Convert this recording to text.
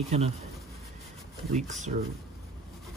Kind of leaks or.